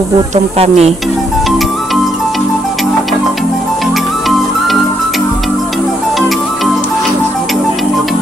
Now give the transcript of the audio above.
Gutom kami.